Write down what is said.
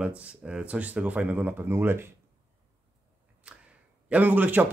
Coś z tego fajnego na pewno ulepi. Ja bym w ogóle chciał